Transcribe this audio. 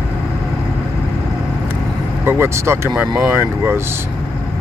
But what stuck in my mind was